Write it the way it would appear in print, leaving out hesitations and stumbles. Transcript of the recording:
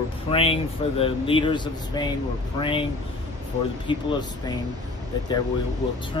We're praying for the leaders of Spain. We're praying for the people of Spain that there will turn.